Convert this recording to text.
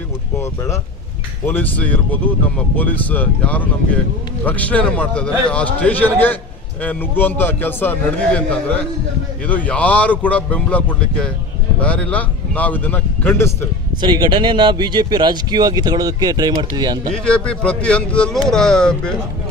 ಉದ್ಭವ ಬೇಡ. ಪೊಲೀಸ್ ಇರ್ಬೋದು, ನಮ್ಮ ಪೊಲೀಸ್ ಯಾರು ನಮಗೆ ರಕ್ಷಣೆಯನ್ನು ಮಾಡ್ತಾ ಇದ್ದಾರೆ, ಆ ಸ್ಟೇಷನ್ಗೆ ನುಗ್ಗುವಂತ ಕೆಲಸ ನಡೆದಿದೆ ಅಂತಂದ್ರೆ ಇದು ಯಾರು ಕೂಡ ಬೆಂಬಲ ಕೊಡ್ಲಿಕ್ಕೆ ತಯಾರಿಲ್ಲ. ನಾವು ಇದನ್ನ ಖಂಡಿಸ್ತೇವೆ. ಸರ್, ಈ ಘಟನೆಯನ್ನ ಬಿಜೆಪಿ ರಾಜಕೀಯವಾಗಿ ತಗೊಳ್ಳೋದಕ್ಕೆ ಟ್ರೈ ಮಾಡ್ತಿದ್ಯಾ ಅಂತ? ಬಿಜೆಪಿ ಪ್ರತಿ ಹಂತದಲ್ಲೂ.